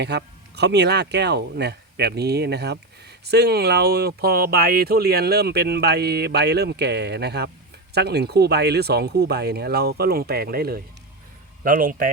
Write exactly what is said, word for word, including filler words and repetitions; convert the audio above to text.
ครับเขามีรากแก้วเนี่ยแบบนี้นะครับ ซึ่งเราพอใบทุเรียนเริ่มเป็นใบใบเริ่มแก่นะครับ สักหนึ่งคู่ใบหรือสองคู่ใบเนี่ยเราก็ลงแปลงได้เลย เราลงแปลง